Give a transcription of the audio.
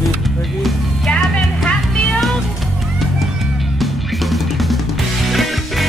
Gavin Hatfield.